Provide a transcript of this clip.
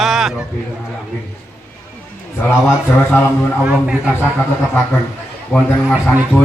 Rabbil alamin. Salawat serta salam nuwun Allah mugi tansah katetepaken wonten ngarsanipun.